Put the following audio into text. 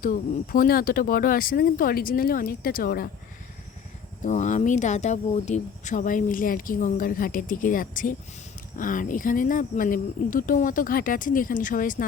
তো ফোনে অতটা বড় আসছে না, কিন্তু অরিজিনালি অনেকটা চওড়া। তো আমি, দাদা, বৌদি সবাই মিলে আর কি গঙ্গার ঘাটের দিকে যাচ্ছি। আর এখানে না মানে দুটো মতো ঘাট আছে যেখানে সবাই স্নান।